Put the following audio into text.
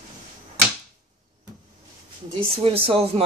This will solve